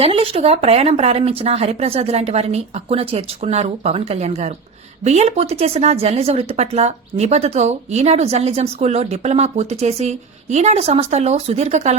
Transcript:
జర్నలిస్టుగా ప్రయాణం ప్రారంభించిన హరిప్రసాద్ లాంటి వారిని అక్కున చేర్చుకున్నారు పవన్ కళ్యాణ్ గారు. బిఎల్ పూర్తి చేసిన జర్నలిజం వృత్తి పట్ల నిబద్ధతతో ఈనాడు జర్నలిజం స్కూల్లో డిప్లొమా పూర్తి చేసి ఈనాడు సంస్థల్లో సుదీర్ఘకాలం.